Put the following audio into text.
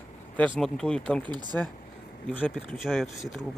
Теж змонтують там кільце і вже підключають всі труби.